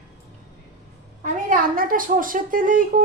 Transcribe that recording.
আমি রান্নাটা সর্ষের তেলেই।